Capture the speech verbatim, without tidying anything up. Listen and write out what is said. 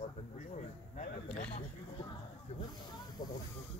C'est vrai, c'est pas.